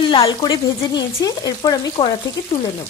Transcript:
লাল করে ভেজে নিয়েছি। এরপর আমি কড়া থেকে তুলে নেব।